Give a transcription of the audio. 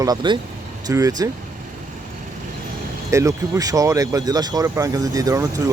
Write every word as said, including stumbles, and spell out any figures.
রাত্রে চুরি হয়েছে। এই লক্ষ্মীপুর শহর একবার জেলা শহরের প্রাণকেন্দ্রে যদি এই ধরনের চুরি।